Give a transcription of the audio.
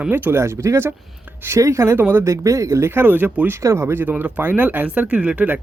সামনে চলে আসবে, ঠিক আছে? সেইখানে তোমাদের দেখবে লেখা রয়েছে পরিষ্কারভাবে যে তোমাদের ফাইনাল অ্যান্সার কি রিলেটেড।